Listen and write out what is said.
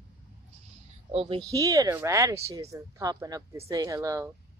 Over here, the radishes are popping up to say hello.